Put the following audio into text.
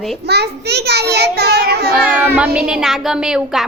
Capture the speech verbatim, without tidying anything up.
મસ્તી કરીએ તો. અ, મમ્મીને ના ગમે એવું કામ.